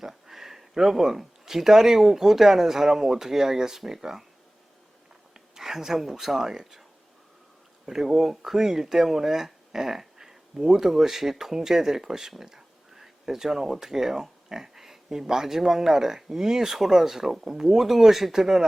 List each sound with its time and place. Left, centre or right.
0.0 s speech: centre
5.3 s speech: centre
7.9 s speech: centre